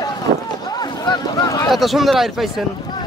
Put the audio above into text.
এত সুন্দর আইর পাইছেন।